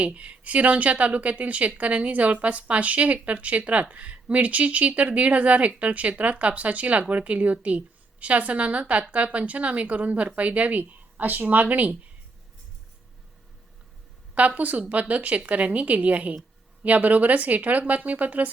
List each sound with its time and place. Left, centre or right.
0.0 s a woman's voice: right
14.3 s a woman's voice: right